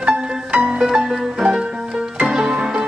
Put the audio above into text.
(no speech)